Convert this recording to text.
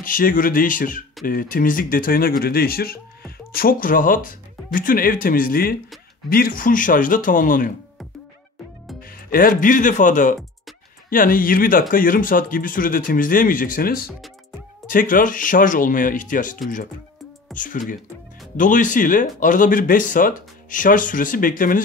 Kişiye göre değişir, temizlik detayına göre değişir. Çok rahat bütün ev temizliği bir full şarjda tamamlanıyor. Eğer bir defada yani 20 dakika yarım saat gibi sürede temizleyemeyecekseniz tekrar şarj olmaya ihtiyaç duyacak süpürge. Dolayısıyla arada bir 5 saat şarj süresi beklemeniz.